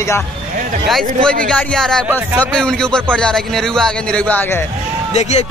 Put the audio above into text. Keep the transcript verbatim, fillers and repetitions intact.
Guys कोई भी गाड़ी आ रहा है बस सब कोई उनके ऊपर पड़ जा रहा है कि निरहुआ आ गए, निरहुआ आ गए। देखिए।